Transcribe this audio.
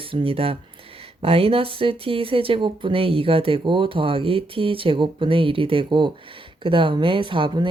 습니다. 마이너스 t 세제곱분의 2가 되고 더하기 t 제곱분의 1이 되고 그 다음에 4분의